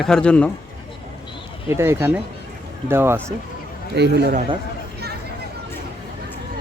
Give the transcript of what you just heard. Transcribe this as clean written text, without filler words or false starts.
দেখার জন্য এটা এখানে দেওয়া আছে। এই হলো রাডার।